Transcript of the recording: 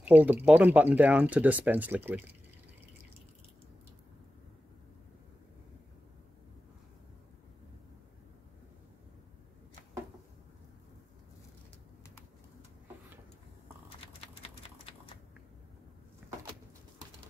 Hold the bottom button down to dispense liquid.